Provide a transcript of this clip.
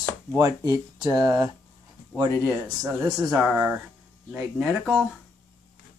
What it is. So this is our magnetical.